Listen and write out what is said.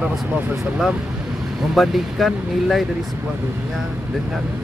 Rasulullah SAW membandingkan nilai dari sebuah dunia dengan